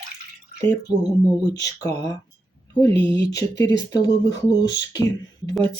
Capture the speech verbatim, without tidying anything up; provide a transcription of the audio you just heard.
теплого молочка, олії чотири столових ложки, двадцять.